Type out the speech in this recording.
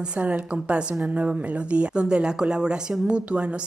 Danzar al compás de una nueva melodía, donde la colaboración mutua nos